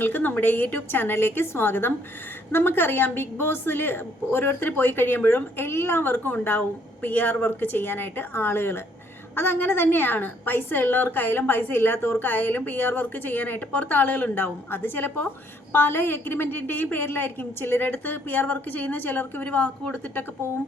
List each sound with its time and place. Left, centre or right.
0.0 s a woman's voice: left